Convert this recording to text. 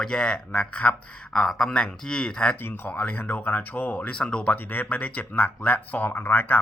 แย่นะครับ ตำแหน่งที่แท้จริงของอเลฮันโด กานาโชลิซันโด บาติเนสไม่ได้เจ็บหนักและฟอร์มอันร้ายกาจ